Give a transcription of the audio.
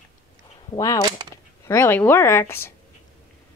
Wow, it really works.